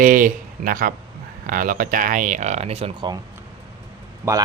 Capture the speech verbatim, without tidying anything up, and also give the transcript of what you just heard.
นะครับอ่าเราก็จะให้เอ่อในส่วนของ